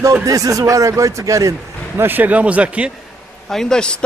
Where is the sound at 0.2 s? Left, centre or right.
Right.